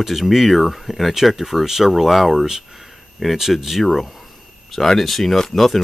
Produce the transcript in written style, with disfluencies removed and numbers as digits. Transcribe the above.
This meter, and I checked it for several hours, and it said 0. So I didn't see nothing.